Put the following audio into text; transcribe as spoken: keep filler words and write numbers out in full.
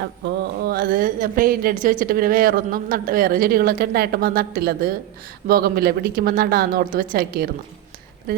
അപ്പോൾ അത് ഞാൻ പെയിന്റ് അടിച്ച് വെച്ചിട്ട് പിന്നെ വേറൊന്നും നട്ട് വേറെ ചെടികളൊക്കെ ഉണ്ടായിട്ടും അത് നട്ടില്ലത്. ബോഗൻവില്ല പിടിക്കുമ്പോൾ നടാമെന്നോർത്ത് വെച്ചാക്കിയിരുന്നു. പിന്നെ.